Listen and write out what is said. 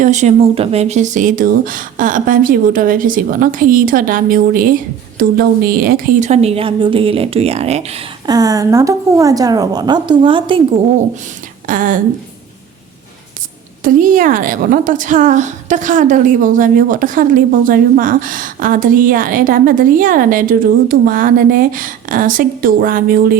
ပျော်ရွှင်မှုအတွက်ပဲဖြစ်စေသူအပန်းဖြေဖို့အတွက်ပဲဖြစ်စေပေါ့နော်ခရီးထွက်တာမျိုးတွေသူလုပ်နေတယ်ခရီးထွက်နေတာမျိုးလေးတွေလည်းတွေ့ရတယ်အာနောက်တစ်ခုကကြတော့ပေါ့နော်သူကသင့်ကိုအာသတိရတယ်ပေါ့နော်တခြားတစ်ခါတလေပုံစံမျိုးပေါ့တစ်ခါတလေပုံစံမျိုးမှာသတိရတယ်ဒါပေမဲ့သတိရတာနဲ့အတူတူသူ့မှာနည်းနည်းစိတ်တိုတာမျိုးလေး။